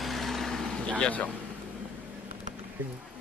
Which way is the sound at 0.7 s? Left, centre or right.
Left.